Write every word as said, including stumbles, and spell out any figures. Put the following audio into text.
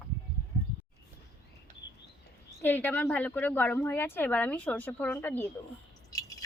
তেলটা আমার ভালো করে গরম হয়ে গেছে, এবার আমি সর্ষে ফোড়নটা দিয়ে দেবো।